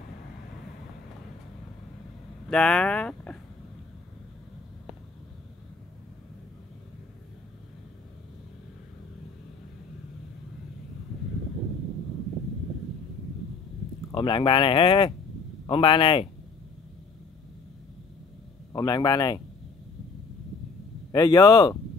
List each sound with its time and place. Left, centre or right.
2.5 s speech: centre
14.1 s speech: left
18.7 s a man's voice: centre
21.1 s a man's voice: centre